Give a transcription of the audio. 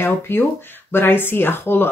Help you, but I see a whole